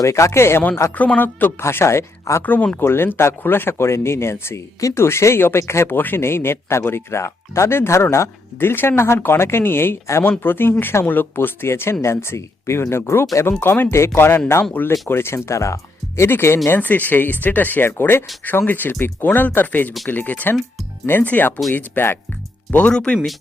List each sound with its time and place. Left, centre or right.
0.0 s speech: left
0.9 s speech: left
1.6 s speech: left
16.6 s speech: left
22.9 s speech: centre